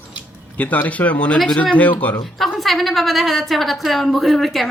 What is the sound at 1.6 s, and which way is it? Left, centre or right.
Speech, left.